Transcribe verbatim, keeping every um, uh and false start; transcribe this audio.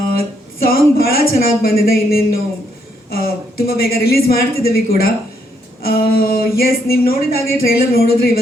Song ಬಹಳ ಚೆನ್ನಾಗಿ ಬಂದಿದೆ. ಇನ್ನೇನು ತುಂಬ ಬೇಗ ರಿಲೀಸ್ ಮಾಡ್ತಿದ್ದೀವಿ ಕೂಡ. ಎಸ್, ನೀವು ನೋಡಿದ ಹಾಗೆ ಟ್ರೈಲರ್ ನೋಡಿದ್ರೆ.